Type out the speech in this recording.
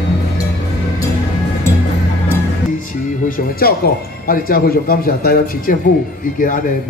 支持，非常的照顾，啊，而且非常感谢台南市政府以及按呢。